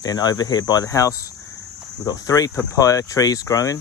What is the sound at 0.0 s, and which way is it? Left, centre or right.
Cricket, centre.